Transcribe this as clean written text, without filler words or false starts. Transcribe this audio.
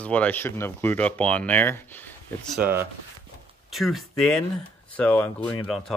This is what I shouldn't have glued up on there. It's too thin, so I'm gluing it on top.